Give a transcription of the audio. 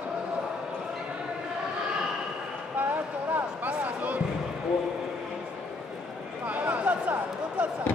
Vai, Arto, passa sotto. Vai, non ti alzare, non ti alzare.